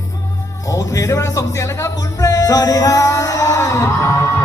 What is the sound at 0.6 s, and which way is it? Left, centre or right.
Music, left.